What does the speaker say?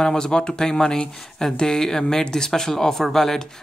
When I was about to pay money, they made the special offer valid.